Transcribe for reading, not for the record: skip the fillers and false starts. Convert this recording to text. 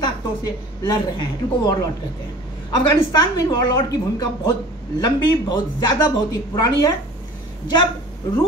ताकतों से लड़ रहे हैं, इनको वॉरलॉर्ड कहते हैं। अफगानिस्तान में इन वॉरलॉर्ड की भूमिका बहुत लंबी, बहुत ज़्यादा, बहुत ही पुरानी है। जब रूस